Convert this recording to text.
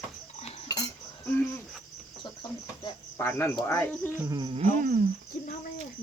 สดข้าวเหนียวแซ่บ ปานนั่นบ่ไอ้ กินเท่าไหร่